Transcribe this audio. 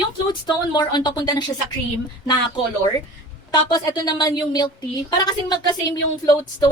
Yung Floatstone, more on papunta na siya sa cream na color. Tapos, ito naman yung milk tea. Para kasing magka-same yung Floatstone.